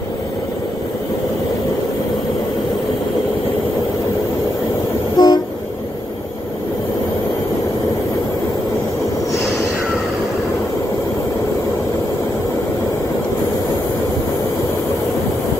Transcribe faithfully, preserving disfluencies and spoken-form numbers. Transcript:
(no speech)